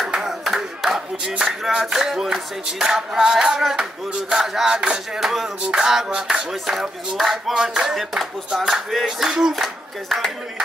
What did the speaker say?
Papo de imigrante, vou no sentido da praia grande, ouro da Jardim, gerou água. Foi selfies no iPhone, depois postar no Facebook. Questão de mim.